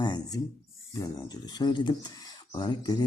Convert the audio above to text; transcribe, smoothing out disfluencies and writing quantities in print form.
Koenzim biraz önce de söyledim olarak görev.